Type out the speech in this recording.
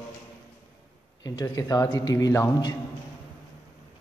Entrance के साथ ही TV lounge.